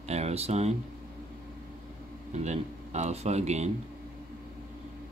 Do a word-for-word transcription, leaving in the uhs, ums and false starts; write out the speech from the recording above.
Arrow sign, and then alpha again.